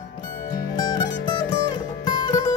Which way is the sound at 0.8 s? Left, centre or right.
Centre.